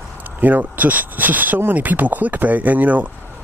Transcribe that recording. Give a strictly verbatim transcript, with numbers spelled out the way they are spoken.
You know, just, just so many people clickbait, and, you know,